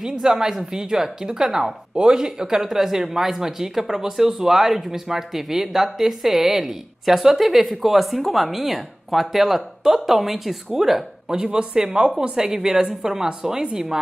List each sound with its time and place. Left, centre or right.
0.0 s a woman's voice: centre